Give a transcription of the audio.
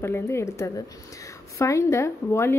பேப்பர்லேருந்து எடுத்தது. Find the volume.